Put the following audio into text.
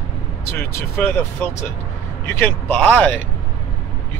To further filter it. You can buy.